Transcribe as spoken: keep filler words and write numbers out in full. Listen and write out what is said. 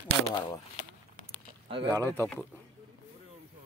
வர வர வர இது அளவு தப்பு.